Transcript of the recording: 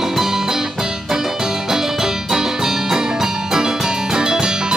(no speech)